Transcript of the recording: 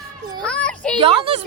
Her şeyi Yalnız.